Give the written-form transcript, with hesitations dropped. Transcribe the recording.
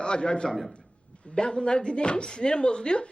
Acayip zam yaptı. Ben bunları dinlemeyeyim, sinirim bozuluyor.